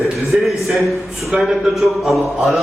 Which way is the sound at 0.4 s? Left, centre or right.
Centre.